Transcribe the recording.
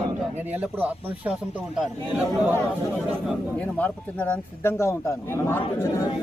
నేను ఎల్లప్పుడూ ఆత్మవిశ్వాసంతో ఉంటాను. నేను మార్పు చెందడానికి సిద్ధంగా ఉంటాను.